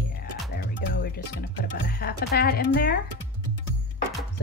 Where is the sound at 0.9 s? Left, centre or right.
Left.